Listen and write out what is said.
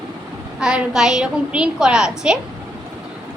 আর গায়ে এরকম প্রিন্ট করা আছে।